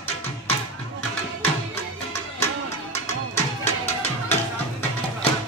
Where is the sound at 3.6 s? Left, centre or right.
Centre.